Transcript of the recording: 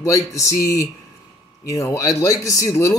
Like to see, you know, I'd like to see Little